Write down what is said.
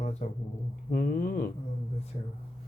하자고 하는데 제가.